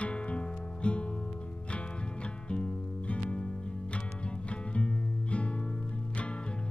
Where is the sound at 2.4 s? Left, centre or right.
Left.